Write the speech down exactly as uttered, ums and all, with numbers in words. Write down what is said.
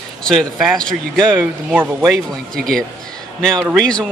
So the faster you go, the more of a wavelength you get. Now, the reason